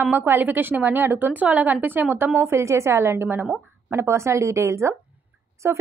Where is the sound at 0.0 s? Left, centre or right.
Right.